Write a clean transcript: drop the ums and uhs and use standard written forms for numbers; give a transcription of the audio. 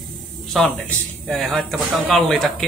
Sandelsi. Ja ei haittaa, vaikka on kalliitakin.